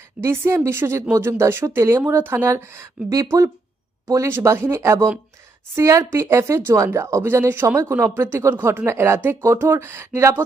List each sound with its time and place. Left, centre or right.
0.2 s speech: right